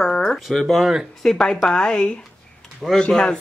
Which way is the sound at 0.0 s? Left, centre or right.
Centre.